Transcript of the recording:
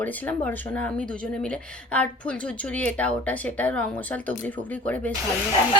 করেছিলাম বড় সোনা আমি দুজনে মিলে। আর ফুল ঝুরঝুরি এটা ওটা সেটা রং মশাল তুবড়ি ফুবড়ি করে বেশ ভালো রকম।